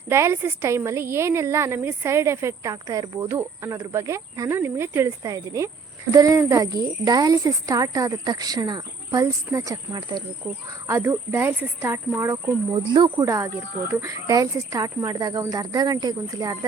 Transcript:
Dialysis ಟೈಮಲ್ಲಿ ಏನೆಲ್ಲ ನಮಗೆ ಸೈಡ್ ಎಫೆಕ್ಟ್ ಆಗ್ತಾ ಇರ್ಬೋದು ಅನ್ನೋದ್ರ ಬಗ್ಗೆ ನಾನು ನಿಮಗೆ ತಿಳಿಸ್ತಾ ಇದ್ದೀನಿ. ಮೊದಲನೇದಾಗಿ, ಡಯಾಲಿಸಿಸ್ ಸ್ಟಾರ್ಟ್ ಆದ ತಕ್ಷಣ ಪಲ್ಸ್ನ ಚೆಕ್ ಮಾಡ್ತಾ ಇರಬೇಕು. ಅದು ಡಯಾಲಿಸಿಸ್ ಸ್ಟಾರ್ಟ್ ಮಾಡೋಕ್ಕೂ ಮೊದಲು ಕೂಡ ಆಗಿರ್ಬೋದು. ಡಯಾಲಿಸಿಸ್ ಸ್ಟಾರ್ಟ್ ಮಾಡಿದಾಗ ಒಂದು ಅರ್ಧ ಗಂಟೆಗೆ ಒಂದ್ಸಲಿ, ಅರ್ಧ.